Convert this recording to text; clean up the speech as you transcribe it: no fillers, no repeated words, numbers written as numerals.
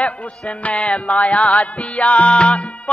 उसने लाया दिया।